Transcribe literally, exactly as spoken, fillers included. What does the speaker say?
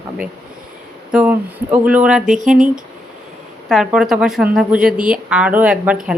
হবে। তো ওগুলো ওরা দেখে নিক, তারপরে তো আবার সন্ধ্যা পুজো দিয়ে আরও একবার খেলা।